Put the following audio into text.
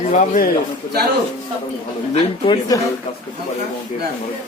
কিভাবে ডিম করছে। কাজ করতে পারে এবং।